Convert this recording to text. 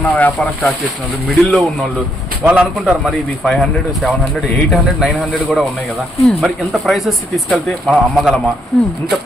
వ్యాపారం స్టార్ట్ చేసిన వాళ్ళు, మిడిల్లో ఉన్న వాళ్ళు, వాళ్ళు అనుకుంటారు మరి ఇవి 500, 700, 800, 900 కూడా ఉన్నాయి కదా, మరి ఇంత ప్రైసెస్ తీసుకెళ్తే మనం అమ్మగలమా? ఇంత?